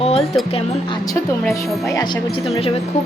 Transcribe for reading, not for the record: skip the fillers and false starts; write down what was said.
তো কেমন আছো তোমরা সবাই? আশা করছি তোমরা সবাই খুব